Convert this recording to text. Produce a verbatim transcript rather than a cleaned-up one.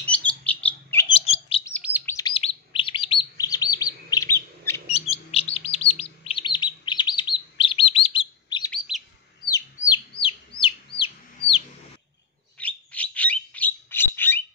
(no speech)